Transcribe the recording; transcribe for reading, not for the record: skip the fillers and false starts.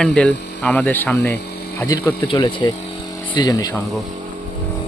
প্যান্ডেল আমাদের সামনে হাজির করতে চলেছে সৃজনী সংঘ।